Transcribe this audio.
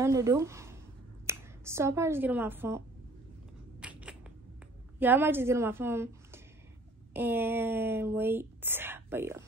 Nothing to do. So I'll probably just get on my phone. Yeah, I might just get on my phone and wait. But yeah.